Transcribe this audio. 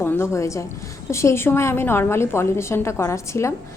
বন্ধ হয়ে যায়। তো সেই সময় আমি নর্মালি পলিনেশনটা করাচ্ছিলাম।